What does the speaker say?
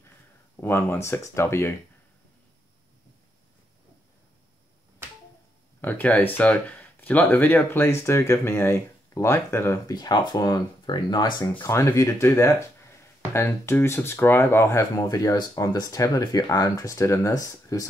116W. Okay, so if you like the video, please do give me a like. That'll be helpful and very nice and kind of you to do that. And do subscribe. I'll have more videos on this tablet if you are interested in this. There's